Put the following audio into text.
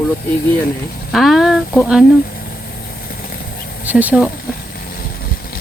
Pulot igi yan eh. Ah, kung ano. Suso.